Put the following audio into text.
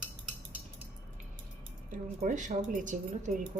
এরকম করে সব লেচিগুলো তৈরি করে।